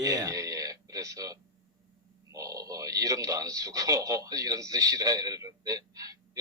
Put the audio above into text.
예. 그래서 뭐 이름도 안 쓰고 이름 쓰시라 이러는데.